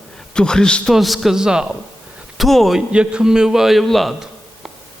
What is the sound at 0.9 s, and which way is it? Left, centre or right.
A man's voice, centre.